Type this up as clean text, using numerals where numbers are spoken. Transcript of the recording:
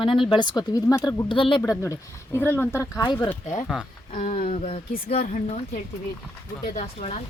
ಮನೆಯಲ್ಲಿ ಬಳಸ್ಕೋತೀವಿ. ಇದು ಮಾತ್ರ ಗುಡ್ಡದಲ್ಲೇ ಬಿಡೋದು ನೋಡಿ. ಇದರಲ್ಲಿ ಒಂಥರ ಕಾಯಿ ಬರುತ್ತೆ. ಕಿಸ್ಗಾರ್ ಹಣ್ಣು ಅಂತ ಹೇಳ್ತೀವಿ, ಗುಡ್ಡೆ ದಾಸವಾಳ ಅಂತ.